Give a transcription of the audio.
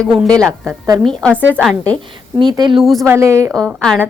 गोंडे लागतात. तर मी असेच आणते, मी ते लूजवाले आणत.